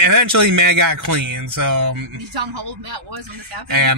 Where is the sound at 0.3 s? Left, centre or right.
Right.